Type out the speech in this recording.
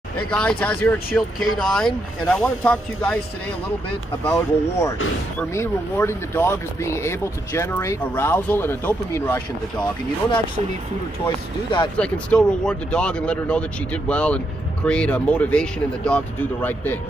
Hey guys, Az here at Shield K9, and I want to talk to you guys today a little bit about rewards. For me, rewarding the dog is being able to generate arousal and a dopamine rush in the dog, and you don't actually need food or toys to do that. I can still reward the dog and let her know that she did well and create a motivation in the dog to do the right thing.